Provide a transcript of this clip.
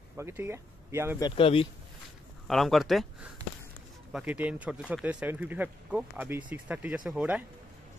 बाकी ठीक है, यहाँ में बैठकर अभी आराम करते। बाकी ट्रेन छोड़ते छोड़ते 7:55 को, अभी 6:30 जैसे हो रहा है।